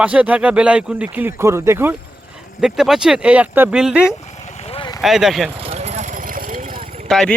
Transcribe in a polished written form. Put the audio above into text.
পাশে থাকা বেল আইকনটি ক্লিক করুন। দেখুন, দেখতে পাচ্ছেন এই একটা বিল্ডিং, এই দেখেন। তাই।